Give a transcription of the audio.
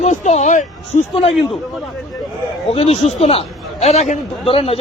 সুস্থ না কিন্তু, ও কিন্তু সুস্থ না। এই রাখেন, ধরেন না।